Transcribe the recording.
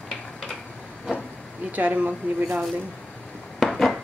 ये चारे मगज़ ये भी डाल देंगे।